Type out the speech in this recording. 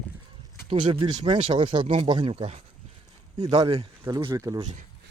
Тут вже більш-менш, але все одно багнюка. І далі калюжі і калюжі.